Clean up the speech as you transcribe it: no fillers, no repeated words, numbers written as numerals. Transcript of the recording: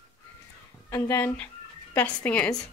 And then, best thing is,